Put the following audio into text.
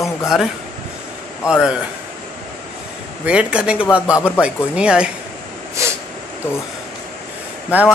हूँ घर और वेट करने के बाद बाबर भाई कोई नहीं आए, तो मैं।